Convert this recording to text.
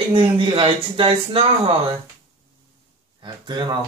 Ik noem die rijtje Duitse nagallen. Heb er een.